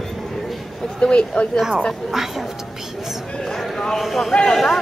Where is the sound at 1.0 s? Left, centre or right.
Left.